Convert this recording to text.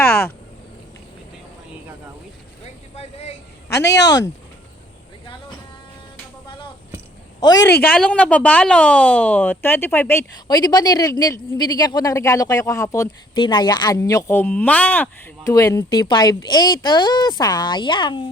Ito yung maigagawin. 25-8. Ano yon? Regalo na nababalot. Oy, regalong nababalot. 25-8. Oy, di ba binigyan ko ng regalo kayo kahapon? Tinayaan nyo ko ma. 25-8. Oh, sayang.